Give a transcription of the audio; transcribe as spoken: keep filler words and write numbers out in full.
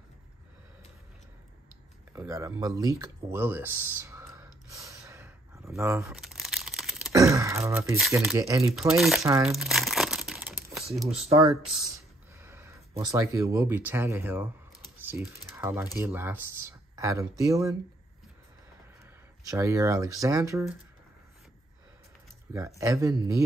We got a Malik Willis. I don't know. If, I don't know if he's gonna get any playing time. We'll see who starts. Most likely it will be Tannehill. See if, how long he lasts. Adam Thielen. Jaire Alexander. We got Evan Neal.